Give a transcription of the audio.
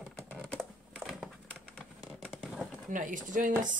I'm not used to doing this.